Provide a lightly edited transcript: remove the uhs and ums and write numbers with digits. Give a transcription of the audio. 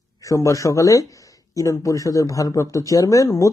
সোমবার সকালে ইউনিয়ন পরিষদের ভারপ্রাপ্ত চেয়ারম্যান।